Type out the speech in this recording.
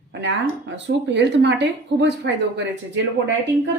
અને આ soup health માટે ખૂબ જ ફાયદો કરે છે. જે લોકો ડાયટિંગ કરતા